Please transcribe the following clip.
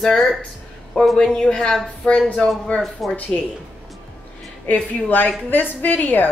Desserts or when you have friends over for tea. If you like this video,